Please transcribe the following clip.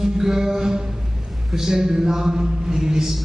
Du cœur que celle de l'âme et de l'esprit.